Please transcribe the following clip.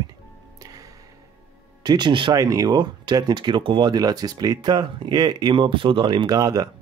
Čičin Šajn Ivo, četnički rukovodilac iz Splita, je imao pseudonim Gaga.